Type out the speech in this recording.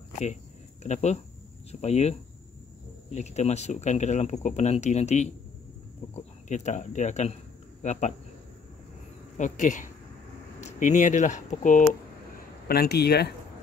Okey, kenapa? Supaya bila kita masukkan ke dalam pokok penanti nanti, pokok dia akan rapat. Okey. Ini adalah pokok penanti juga.